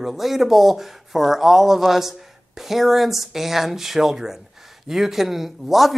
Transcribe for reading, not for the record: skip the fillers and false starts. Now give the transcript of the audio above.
Relatable for all of us, parents and children. You can love